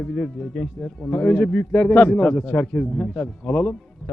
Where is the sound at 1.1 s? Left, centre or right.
Left.